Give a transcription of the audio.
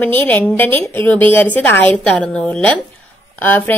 ലണ്ടനിൽ രൂപീകരിച്ചത് 1600-ല്.